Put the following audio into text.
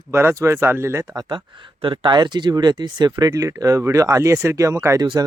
बराच वेळ चाललेले आहेत आता. तर टायरची जी व्हिडिओ आहे ती सेपरेटली व्हिडिओ आली असेल किंवा मग काही दिवसांनी.